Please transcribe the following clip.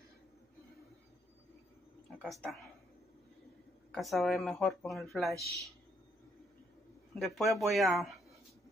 Acá está. Acá se ve mejor con el flash. Después voy a